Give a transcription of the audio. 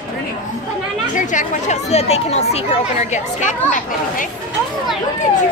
Here, Jack, watch out so that they can all see her open her gifts, okay? Come back, baby, okay?